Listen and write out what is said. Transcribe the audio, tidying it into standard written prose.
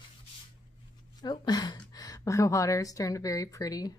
Oh, my water's turned very pretty.